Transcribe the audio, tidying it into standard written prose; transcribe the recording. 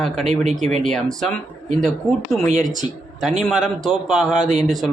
கடைபிடிக்க வேண்டிய அம்சம் இந்த கூட்டு முயற்சி. தனிமரம் தோப்பாகாது என்று.